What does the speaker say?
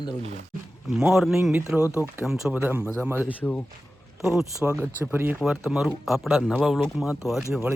Morning મિત્રો, તો કેમ છો બધા? મજામાં જશો? તો સ્વાગત છે ફરી એકવાર તમારું આપણા નવા વ્લોગમાં. તો આજે વળી.